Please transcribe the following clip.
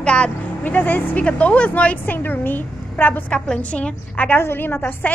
Muitas vezes fica 2 noites sem dormir pra buscar plantinha. A gasolina tá